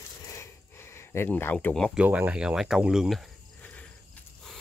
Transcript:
Để đạo trùng móc vô bạn ơi, ra ngoài câu lương đó.